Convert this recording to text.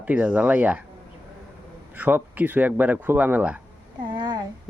বাতিটা জ্বালাইয়া সব কিছু একবারে খোলামেলা। তাই।